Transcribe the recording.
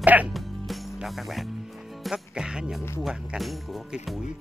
Đó các bạn, tất cả những cái quang cảnh của cái buổi.